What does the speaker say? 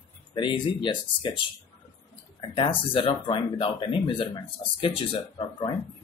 Very easy. Yes, sketch. A dash is a rough drawing without any measurements. A sketch is a rough drawing.